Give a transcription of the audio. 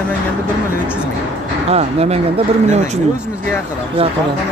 Namanganda 1 million 300 ming. Ha, Namanganda 1 million 300 ming. O'zimizga yaqinroq. Yaqinroq.